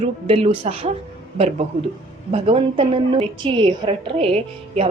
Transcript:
ರೂಪದಲ್ಲೂ ಸಹ ಬರಬಹುದು. ಭಗವಂತನನ್ನು ನೆಚ್ಚಿ ಹೊರಟ್ರೆ.